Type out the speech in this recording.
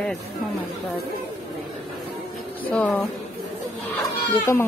Oh my God. So, dito mga